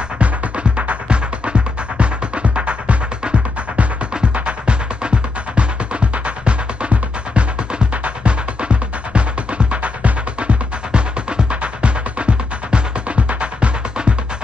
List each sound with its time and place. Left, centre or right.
0.7 s music: right